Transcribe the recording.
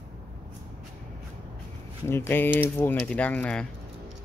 Như cái vuông này thì đang là.